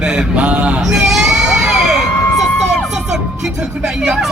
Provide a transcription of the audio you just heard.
มมาก นี่สุดๆสุดๆคิดถึงคุณแบงค์ยอก。